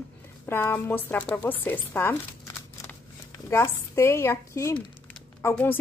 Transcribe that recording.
Pra mostrar pra vocês, tá? Gastei aqui alguns.